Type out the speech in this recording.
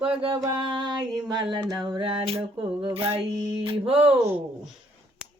ग बाई, मला नवरा नको ग बाई हो.